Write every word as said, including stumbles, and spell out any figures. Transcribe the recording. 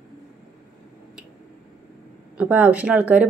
അപ്പോൾ ആവശ്യമുള്ള ആൾക്കാർ.